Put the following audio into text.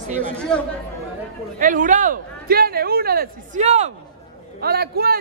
El jurado tiene una decisión. A la cuenta.